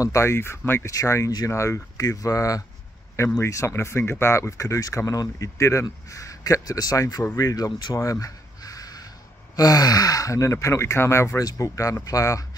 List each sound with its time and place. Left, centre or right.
0.0 s speech: left
0.9 s speech: left
2.0 s speech: left
3.3 s speech: left
7.3 s a sound: left
9.6 s speech: left